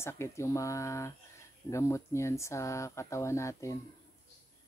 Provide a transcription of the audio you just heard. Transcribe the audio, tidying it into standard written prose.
Sakit yung mga gamot niyan sa katawan natin.